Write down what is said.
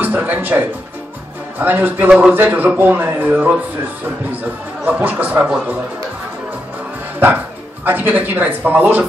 Быстро кончают. Она не успела в рот взять, уже полный рот сюрпризов. Лопушка сработала. Так, а тебе какие нравятся? Помоложе?